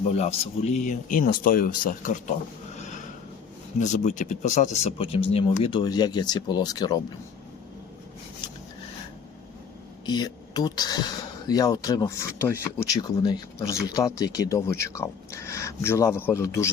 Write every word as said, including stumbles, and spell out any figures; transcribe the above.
Розбавлявся в олії і настоювався картон. Не забудьте підписатися, потім зніму відео, як я ці полоски роблю. І тут я отримав той очікуваний результат, який довго чекав. Бджола виходила дуже.